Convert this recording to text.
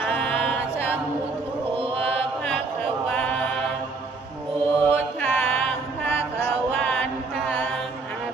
Sammāsambuddho bhagavā, buddhaṃ bhagavantaṃ